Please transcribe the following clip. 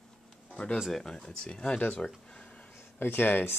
Or does it? Let's see. Oh, it does work. Okay,